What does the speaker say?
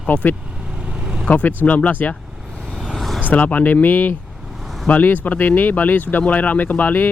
COVID-19 ya. Setelah pandemi, Bali seperti ini, Bali sudah mulai ramai kembali.